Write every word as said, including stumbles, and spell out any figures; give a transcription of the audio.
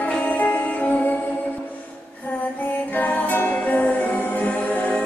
和你道。